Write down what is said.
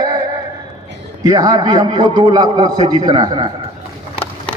यहां भी हमको 2 लाख वोट से जीतना है।